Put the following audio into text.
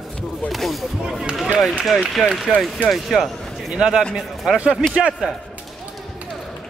Еще, еще, еще, еще, еще, еще. Не надо. Хорошо, смещаться.